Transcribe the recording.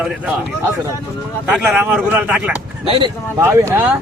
हा, असं राहतं. टाकला रामावर गुलाल टाकला. नाही नाही, भाव आहे ना.